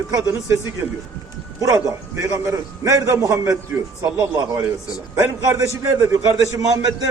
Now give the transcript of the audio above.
Kadının sesi geliyor. Burada Peygamber nerede Muhammed diyor sallallahu aleyhi ve sellem. Benim kardeşim nerede diyor. Kardeşim Muhammed nerede?